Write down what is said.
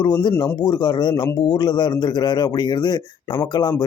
வந்து நம்ம ஊருக்காரர், நம்ம ஊரில் தான் இருந்திருக்கிறாரு அப்படிங்கிறது நமக்கெல்லாம்.